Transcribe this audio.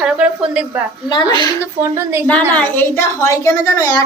ভালো করে ফোন দেখবা। না, না। আমি কিন্তু ফোন টোন দেখি না না, এইটা হয় কেন জানো?